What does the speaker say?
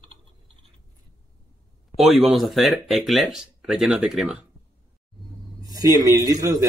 Hoy vamos a hacer eclairs rellenos de crema. 100 mililitros de